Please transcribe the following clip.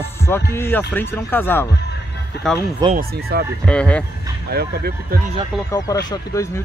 Só que a frente não casava. Ficava um vão assim, sabe? Uhum. Aí eu acabei optando em já colocar o para-choque 2000.